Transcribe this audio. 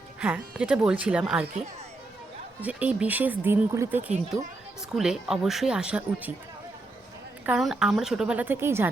হ্যাঁ, যেটা বলছিলাম আর কি, যে এই বিশেষ দিনগুলিতে কিন্তু স্কুলে অবশ্যই আসা উচিত, কারণ আমরা ছোটোবেলা থেকেই জানি।